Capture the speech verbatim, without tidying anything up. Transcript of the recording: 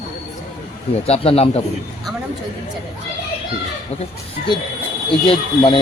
ঠিক আছে, আপনার নামটা বলুন। আমার নাম চৈতালি চ্যাটার্জি। ঠিক আছে, ওকে। এই যে এই যে মানে।